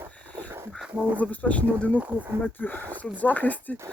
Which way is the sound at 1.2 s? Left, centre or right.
Left.